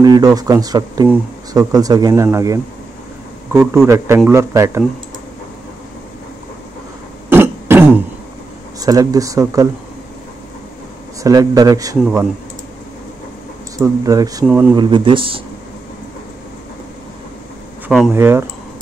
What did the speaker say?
Need of constructing circles again and again. Go to rectangular pattern, select this circle, select direction 1. So direction 1 will be this. From here.